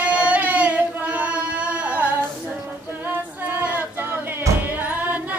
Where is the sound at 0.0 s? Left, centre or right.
Centre.